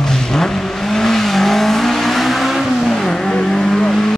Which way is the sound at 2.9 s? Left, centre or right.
Centre.